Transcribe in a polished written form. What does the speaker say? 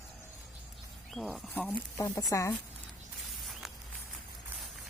ก็หอมตามภาษา